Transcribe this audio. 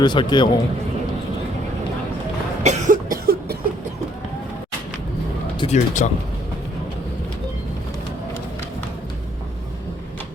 살게요. 드디어 입장.